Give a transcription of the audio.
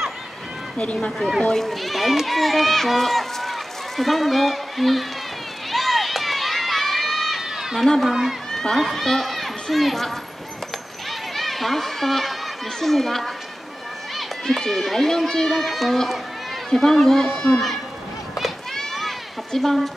練馬区大泉第二中学校、背番号2。7番ファースト西村、ファースト西村、府中第四中学校、背番号3。8番。